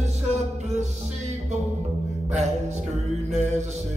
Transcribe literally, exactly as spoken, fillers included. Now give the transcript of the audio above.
Is a placebo, as green as a.